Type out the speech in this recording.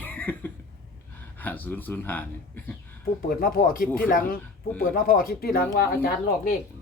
5005นี่ ผู้เปิดมาพ้อคลิปที่หลัง ผู้เปิดมาพ้อคลิปที่หลังว่าอาจารย์ลอกเลข